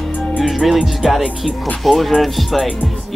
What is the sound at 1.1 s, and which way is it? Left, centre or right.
Speech, centre.